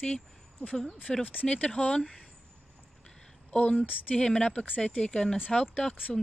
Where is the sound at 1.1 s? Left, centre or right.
Centre.